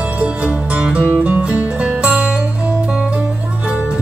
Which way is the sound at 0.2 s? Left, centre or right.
Right.